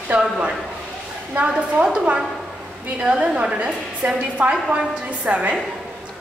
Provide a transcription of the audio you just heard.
Third one. Now the fourth one we earlier noted as 75.37.